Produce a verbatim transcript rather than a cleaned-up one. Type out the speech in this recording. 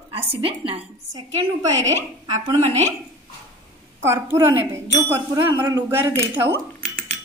ଆସିବେ ନାହିଁ। ସେକେଣ୍ଡ ଉପାୟରେ ଆପଣମାନେ କର୍ପୂର ନେବେ, ଯେଉଁ କର୍ପୂର ଆମର ଲୁଗାରେ ଦେଇଥାଉ।